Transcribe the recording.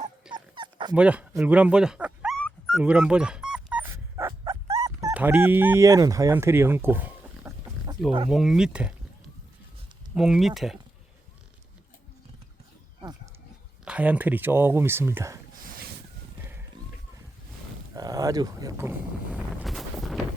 보자. 얼굴 한번 보자. 얼굴 한번 보자. 다리에는 하얀 털이 얹고 요 목 밑에 하얀 털이 조금 있습니다. 아주 예쁜.